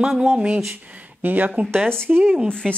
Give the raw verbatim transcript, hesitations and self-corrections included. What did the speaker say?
Manualmente. E acontece que um